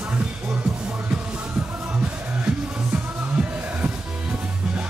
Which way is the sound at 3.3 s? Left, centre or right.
Centre.